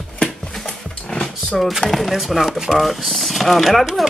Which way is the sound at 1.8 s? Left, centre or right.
Centre.